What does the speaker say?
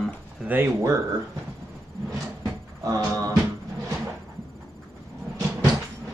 They were.